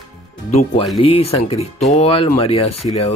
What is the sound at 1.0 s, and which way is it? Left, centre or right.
Speech, centre.